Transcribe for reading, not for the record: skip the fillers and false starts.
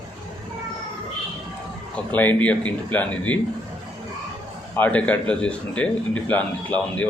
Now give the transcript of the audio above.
ఒక క్లయింట్ యొక్క ఇంటి ప్లాన్ ఇది. ఆటోకాడ్లో తీసుకుంటే ఇంటి ప్లాన్ ఇట్లా ఉంది.